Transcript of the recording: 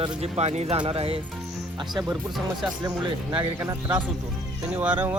जे पाणी जाणार आहे, अशा भरपूर समस्या असल्यामुळे नागरिकांना त्रास होतो. त्यांनी वारंवार.